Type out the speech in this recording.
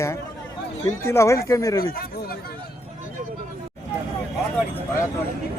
किमतीला होईल कमी रमी.